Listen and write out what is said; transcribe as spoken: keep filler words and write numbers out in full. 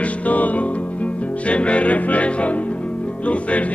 Todo, se me reflejan luces.